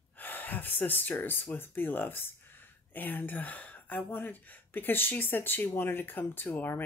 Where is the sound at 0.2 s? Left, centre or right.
Left.